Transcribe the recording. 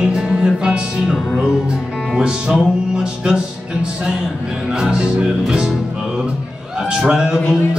If I'd seen a road with so much dust and sand. And I said, listen, bub, I traveled.